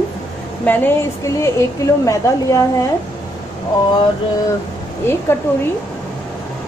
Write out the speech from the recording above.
मैंने इसके लिए 1 किलो मैदा लिया है और 1 कटोरी।